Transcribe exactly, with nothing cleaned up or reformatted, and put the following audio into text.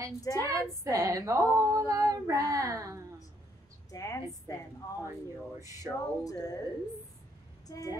And dance them all around. Dance them on your shoulders.